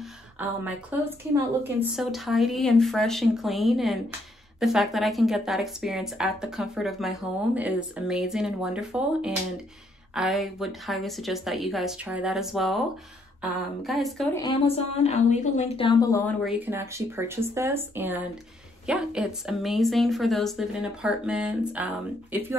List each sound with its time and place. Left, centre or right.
0.4 s speech: centre
14.4 s a woman's voice: centre
16.4 s speech: centre